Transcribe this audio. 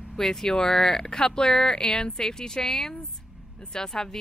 With your coupler and safety chains. This does have the